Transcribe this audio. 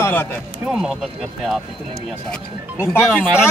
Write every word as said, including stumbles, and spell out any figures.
बात है। क्यों मोहब्बत करते हैं आप इतने मियाँ साहब से? क्योंकि हमारा।